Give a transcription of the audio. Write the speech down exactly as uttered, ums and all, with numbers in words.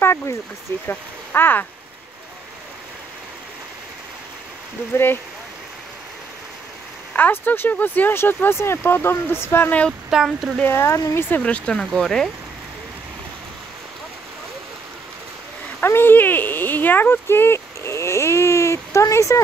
Пак го изгасиха. А! Добре. Аз тук ще го снимам, защото това си ми е по-удобно да си фана и оттам тролея, не ми се връща нагоре. Ами, ягодки и то наистина.